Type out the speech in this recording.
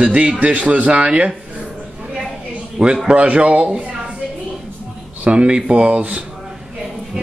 The deep dish lasagna with braciole, some meatballs.